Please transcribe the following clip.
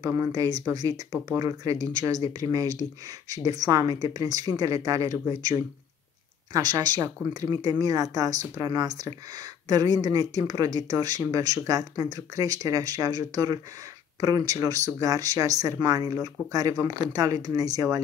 Pământ ai izbăvit poporul credincios de primejdii și de foamete prin sfintele tale rugăciuni. Așa și acum trimite mila ta asupra noastră, dăruindu-ne timp roditor și îmbelșugat pentru creșterea și ajutorul pruncilor sugari și al sărmanilor, cu care vom cânta lui Dumnezeu.